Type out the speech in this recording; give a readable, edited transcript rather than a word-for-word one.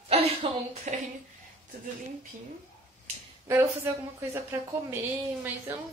Olha a montanha, tudo limpinho. Agora eu vou fazer alguma coisa pra comer, mas eu não